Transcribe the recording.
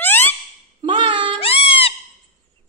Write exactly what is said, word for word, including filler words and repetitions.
মা।